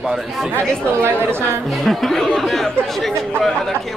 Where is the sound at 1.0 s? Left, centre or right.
Right.